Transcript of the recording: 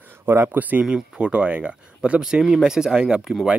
और आपको सेम ही फोटो आएगा, मतलब सेम ही मैसेज आएगा आपकी मोबाइल।